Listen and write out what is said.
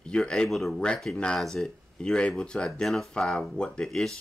you're able to recognize it. You're able to identify what the issue.